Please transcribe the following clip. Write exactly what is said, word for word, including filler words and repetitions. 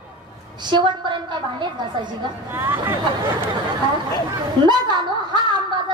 शेवटपर्यंत काय भांडेच घासायची का? हा? न जाणो हा आंबा जर.